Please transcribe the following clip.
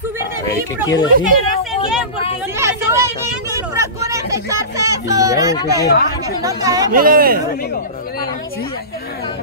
A ver, ¿qué quiere decir? Bien, porque yo no Jesús, procuren echarse desodorante. Mira, ve.